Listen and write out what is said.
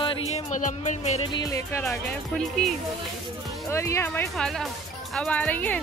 और ये मुजम्मिल मेरे लिए लेकर आ गए फुल्की। और ये हमारी खाला अब आ रही है।